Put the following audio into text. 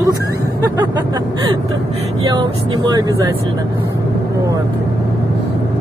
Я вам сниму обязательно. Вот.